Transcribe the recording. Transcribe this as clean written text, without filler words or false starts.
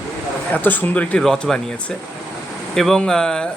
এত সুন্দর একটি রথ বানিয়েছে এবং।